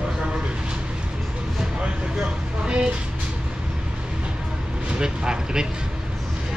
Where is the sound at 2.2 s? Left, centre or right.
Right.